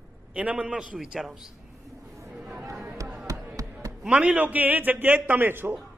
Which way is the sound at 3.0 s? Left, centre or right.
Right.